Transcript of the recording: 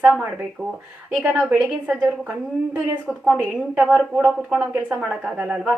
ಮಾಡಬೇಕು. ಈಗ ನಾವು ಬೆಳಗಿನ ಸಂಜೆವರೆಗೂ ಕಂಟಿನ್ಯೂಸ್ ಕುತ್ಕೊಂಡು 8 ಅವರ್ ಕೂಡ ಕುತ್ಕೊಂಡು ನಾವು ಕೆಲಸ ಮಾಡೋಕ್ಕಾಗಲ್ಲ ಅಲ್ವಾ?